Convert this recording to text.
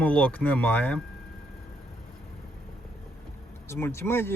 Помилок немає. З мультимедією.